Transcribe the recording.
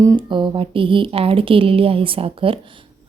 वाटी ही ॲड केलेली आहे साखर.